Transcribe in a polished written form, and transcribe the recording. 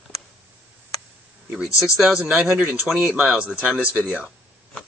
You reach 6,928 miles at the time of this video.